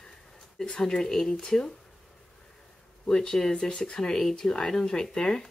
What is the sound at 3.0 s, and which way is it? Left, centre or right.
Speech, centre.